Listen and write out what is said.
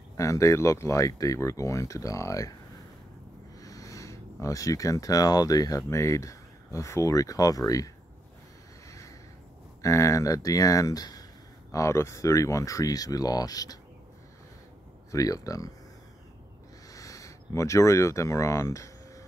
And they looked like they were going to die. As you can tell, they have made a full recovery. And at the end, out of 31 trees, we lost 3 of them. Majority of them around